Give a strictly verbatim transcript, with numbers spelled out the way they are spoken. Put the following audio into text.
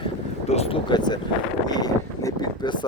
Достукатися і не підписати.